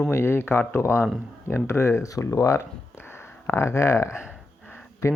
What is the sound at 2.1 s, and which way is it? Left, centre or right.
Speech, left.